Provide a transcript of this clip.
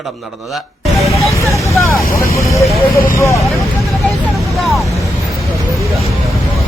നടന്നത്. കേസെടുക്കുക. കേസെടുക്കുക.